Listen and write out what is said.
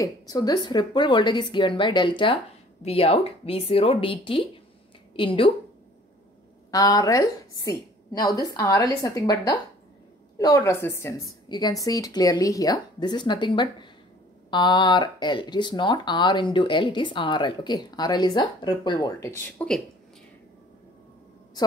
So this ripple voltage is given by delta V out V0 dt into RLC. Now this RL is nothing but the load resistance. You can see it clearly here. This is nothing but RL. It is not R into L, it is RL. Okay, RL is a ripple voltage. Okay. So